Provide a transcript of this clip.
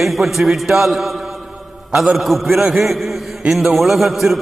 கைப்பற்றிவிட்டால் அதற்கு பிறகு இந்த உலகத்திற்கு.